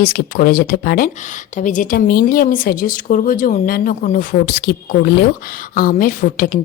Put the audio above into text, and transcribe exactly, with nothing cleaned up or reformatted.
Skip করে যেতে পারেন। তবে যেটা মেইনলি আমি সাজেস্ট করব যে অন্যান্য কোনো ফোর্ট স্কিপ করলেও আমের ফোর্টটা কিন্তু।